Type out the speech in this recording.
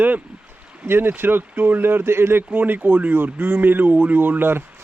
Yeni traktörlerde elektronik oluyor, düğmeli oluyorlar.